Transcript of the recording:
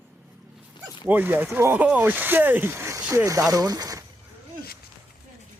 ও yes, ও সেই সেই দারুণ।